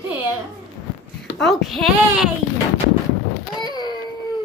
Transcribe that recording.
Okay.